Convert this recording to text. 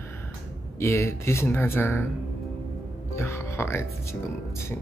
也提醒大家要好好爱自己的母亲。